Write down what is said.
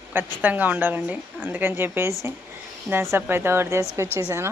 ఖచ్చితంగా ఉండాలండి. అందుకని చెప్పేసి థమ్స్అప్ అయితే ఒకటి తీసుకొచ్చేసాను.